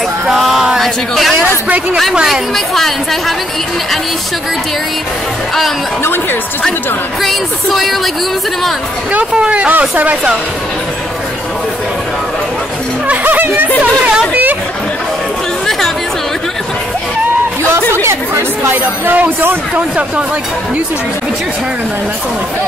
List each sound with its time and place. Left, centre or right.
0.3 s a sound: centre
0.7 s a woman's voice: centre
7.2 s a woman's voice: centre
9.1 s speech: centre
13.1 s speech: right
14.3 s chatter: right
18.0 s chatter: right
18.7 s speech: right